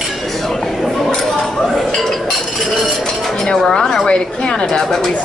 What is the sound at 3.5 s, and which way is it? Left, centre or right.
Dishes, centre.